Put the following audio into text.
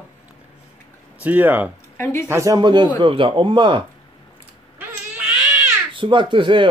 지희야, 다시 한번 연습해보자. 엄마, 수박 드세요.